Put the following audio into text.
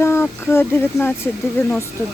Так, 19,99.